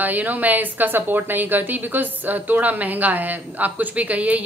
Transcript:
मैं इसका सपोर्ट नहीं करती because थोड़ा महंगा है, आप कुछ भी कहिए।